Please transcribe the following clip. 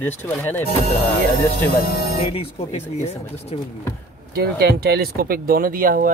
Adjustable है ना, हाँ एडजस्टेबल, टेलीस्कोपिक भी है, एडजस्टेबल भी है, tilt and telescopic दोनों दिया हुआ।